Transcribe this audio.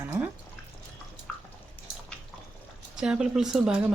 చేపల పులుసు బాగా.